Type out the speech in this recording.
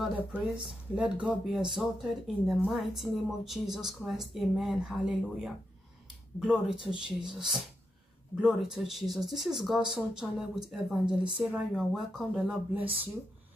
God the praise. Let God be exalted in the mighty name of Jesus Christ. Amen. Hallelujah. Glory to Jesus. Glory to Jesus. This is God's Son channel with Evangelist Sarah. You are welcome. The Lord bless you.